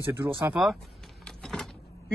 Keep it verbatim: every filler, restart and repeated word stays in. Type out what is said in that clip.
C'est toujours sympa.